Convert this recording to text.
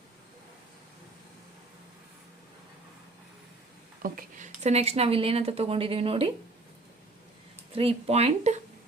Okay, so next ನಾವು ಇಲ್ಲಿ ಏನಂತ ತೊಗೊಂಡಿದ್ದೀವಿ ನೋಡಿ, 3.